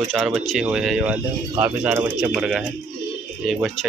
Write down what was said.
दो चार बच्चे हुए हैं ये वाले, काफ़ी सारे बच्चे मर गए हैं। एक बच्चा।